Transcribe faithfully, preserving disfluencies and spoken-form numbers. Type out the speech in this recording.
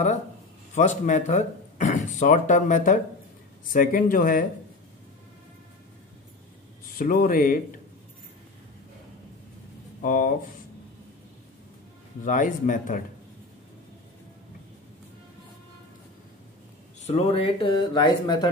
First method short term method, second जो है slow rate of rise method. Slow rate rise method.